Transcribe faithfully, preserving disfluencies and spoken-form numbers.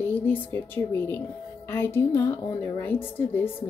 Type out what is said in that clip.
Daily Scripture Reading. I do not own the rights to this music.